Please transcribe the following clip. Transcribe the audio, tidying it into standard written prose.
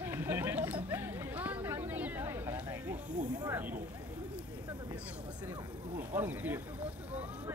すごい色。ほら、あれも綺麗。